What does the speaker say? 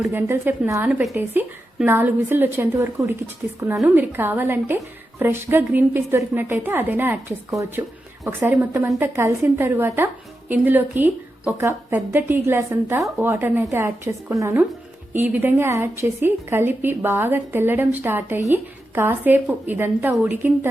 3 గంటల సేపు నానబెట్టేసి 4 విజిల్లు వచ్చేంత వరకు ఉడికించి తీసుకున్నాను. మీరు కావాలంటే ఫ్రెష్గా గ్రీన్ పీస్ దొరికినట్టయితే అదైనా యాడ్ చేసుకోవచ్చు. ఒకసారి మొత్తం అంతా కలిసిన తర్వాత ఇందులోకి ఒక పెద్ద టీ గ్లాస్ అంతా వాటర్ని అయితే యాడ్ చేసుకున్నాను. ఈ విధంగా యాడ్ చేసి కలిపి బాగా తెల్లడం స్టార్ట్ అయ్యి కాసేపు ఇదంతా ఉడికిన